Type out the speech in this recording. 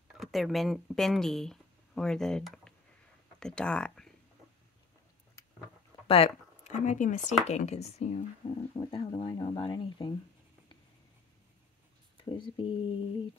Put their bindi or the dot. But I might be mistaken because, you know, what the hell do I know about anything? TWSBI.